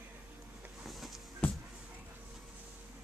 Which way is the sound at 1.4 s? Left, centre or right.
Left.